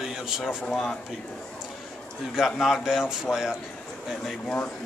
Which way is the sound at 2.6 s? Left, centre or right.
Centre.